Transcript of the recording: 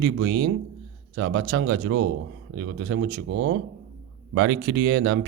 부인. 자, 마찬가지로 이것도 세모치고 마리 퀴리의.